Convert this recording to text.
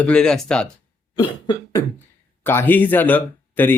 अडकलेले असतात. काहीही झालं तरी.